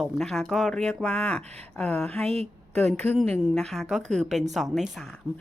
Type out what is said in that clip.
มนะคะ ก็เรียกว่า ให้เกินครึ่งหนึ่งนะคะ ก็คือเป็น 2 ใน 3